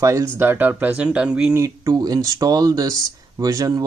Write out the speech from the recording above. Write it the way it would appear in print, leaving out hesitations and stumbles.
Files that are present, and we need to install this VisionWorks.